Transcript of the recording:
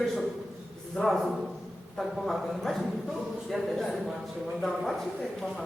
Щоб зразу так багато не бачив ніхто, я теж не бачила. Да, бачите, як багато?